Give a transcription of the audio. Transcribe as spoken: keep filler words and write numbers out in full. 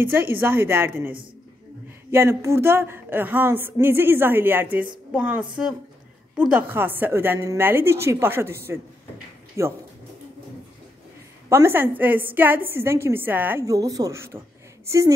Necə izah edərdiniz? Yəni burada hansı necə izah eləyərdiniz? Bu hansı burada xassə ödənilməlidir ki, başa düşsün? Yox. Bax məsələn, gəldi sizdən kimisə yolu soruşdu. Siz